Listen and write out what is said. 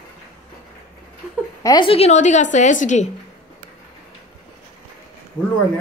애숙이는 어디 갔어, 애숙이? 놀러 갔네.